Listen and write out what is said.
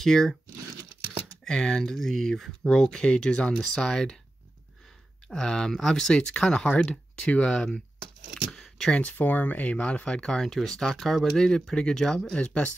Here, and the roll cages on the side. Obviously, it's kind of hard to transform a modified car into a stock car, but they did a pretty good job as best.